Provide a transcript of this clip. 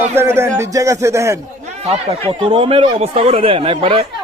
দেখেন, ভিজে গেছে দেখেন। সাপটা কত রকমের অবস্থা করে দেন একবারে।